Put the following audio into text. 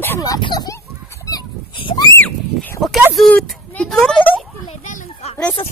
O căzut! Nenorocitule, dă-l încoa. Vrei să